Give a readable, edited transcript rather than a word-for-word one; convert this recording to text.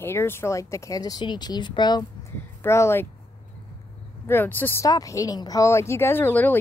Haters for, like, the Kansas City Chiefs, bro. Bro, like, bro, just stop hating, bro. Like, you guys are literally